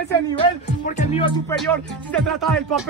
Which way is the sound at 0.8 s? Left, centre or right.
Centre.